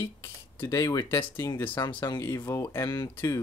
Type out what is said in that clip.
Today we're testing the Samsung Evo M2.